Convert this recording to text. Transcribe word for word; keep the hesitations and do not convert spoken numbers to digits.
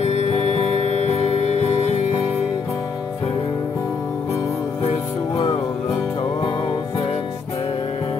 Through this world of toils and snares.